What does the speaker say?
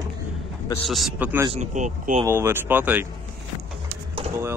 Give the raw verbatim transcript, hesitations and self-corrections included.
Es, es pat nezinu, ko, ko vēl vairs pateikt. Pa